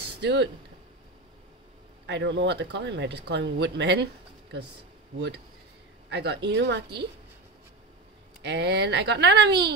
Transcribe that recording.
Dude, I don't know what to call him. I just call him Woodman, because wood. I got Inumaki, and I got Nanami.